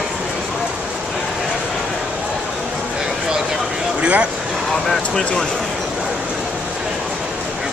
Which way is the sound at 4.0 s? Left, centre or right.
Right.